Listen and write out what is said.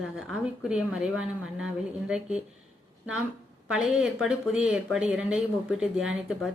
ஆவிக்குரிய மறைவான மன்னாவில் இன்றைக்கு நாம் பழைய ஏற்பாடு புதிய ஏற்பாடு இரண்டையும் ஒப்பிட்டு தியானித்து.